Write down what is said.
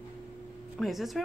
Wait, is this right?